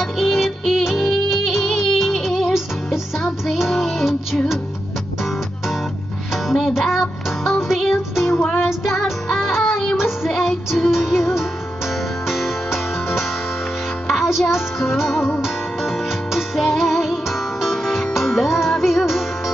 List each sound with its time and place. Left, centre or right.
0.0 s music: centre
6.3 s music: centre
14.3 s music: centre